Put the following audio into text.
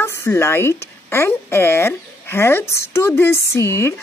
Light and air helps to this seed.